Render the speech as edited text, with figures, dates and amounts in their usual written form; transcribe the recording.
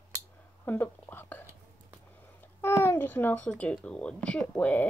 on the block. And you can also do it the legit way.